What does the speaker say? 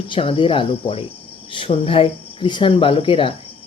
চাঁদের আলো পড়ে। সন্ধ্যায় কৃষাণ বালকেরা।